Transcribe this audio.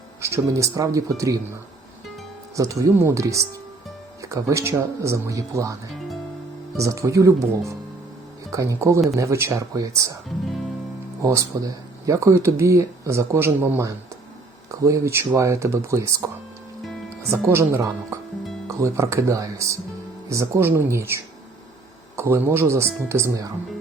що мені справді потрібно, за Твою мудрість, яка вища за мої плани, за Твою любов, яка ніколи не вичерпується. Господи, дякую Тобі за кожен момент, коли я відчуваю Тебе близько, за кожен ранок, коли прокидаюсь, і за кожну ніч, коли можу заснути з миром.